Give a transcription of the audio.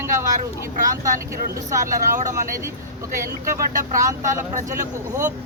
వారు ఈ ప్రాంతానికి 2 సార్లు రావడం అనేది ఒక వెనుకబడ్డ ప్రాంతాల ప్రజలకు హోప్.